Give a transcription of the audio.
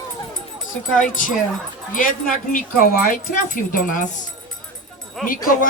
Słuchajcie, jednak Mikołaj trafił do nas. Mikołaj.